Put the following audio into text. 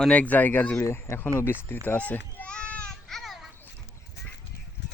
অনেক জায়গা জুড়ে এখনো বিস্তৃত আছে।